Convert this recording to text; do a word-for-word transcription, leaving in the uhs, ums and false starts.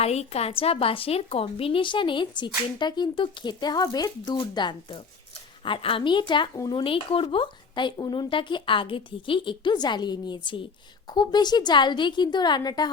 আর এই কাঁচা বাঁশের কম্বিনেশানে চিকেনটা কিন্তু খেতে হবে দুর্দান্ত। আর আমি এটা উনুনেই করব, তাই উনুনটাকে আগে থেকেই একটু জ্বালিয়ে নিয়েছি। খুব বেশি জাল দিয়ে কিন্তু রান্নাটা।